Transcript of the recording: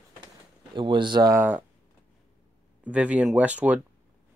It was Vivienne Westwood.